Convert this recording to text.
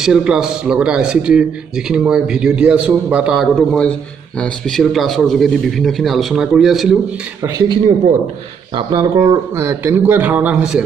Special class লগতে ICTৰ যিখিনি মই ভিডিঅ' দি আছোঁ বা তাৰ আগতো মই স্পেচিয়েল ক্লাছৰ যোগেদি বিভিন্নখিনি আলোচনা কৰি আছিলোঁ আৰু সেইখিনিৰ ওপৰত আপোনালোকৰ কেনেকুৱা ধাৰণা হৈছে।